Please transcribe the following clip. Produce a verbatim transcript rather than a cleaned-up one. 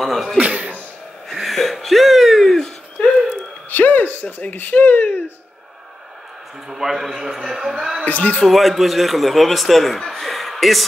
Mannen als Gio, man. Sheesh. Sheesh. Zeg eens één keer sheesh. Is niet voor white boys weggelegd, man. Is niet voor white boys weggelegd. We hebben een stelling. Is